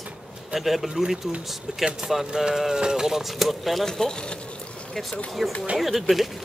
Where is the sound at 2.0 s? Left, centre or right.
Right.